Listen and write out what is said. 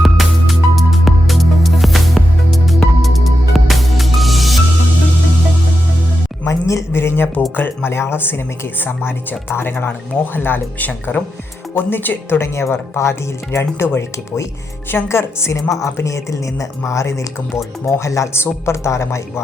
മഞ്ഞിൽ വിരിഞ്ഞ പൂക്കൾ മലയാള സിനിമയ്ക്ക് സമ്മാനിച്ച താരങ്ങളാണ് മോഹൻലാലും ശങ്കറും. ഒന്നിച്ച് തുടങ്ങിയവർ പാതിയിൽ രണ്ടു വഴിക്ക് പോയി. ശങ്കർ സിനിമ അഭിനയത്തിൽ നിന്ന് മാറി നിൽക്കുമ്പോൾ മോഹൻലാൽ സൂപ്പർ താരമായി.